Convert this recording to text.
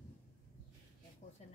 เดี๋ยวโฆษณา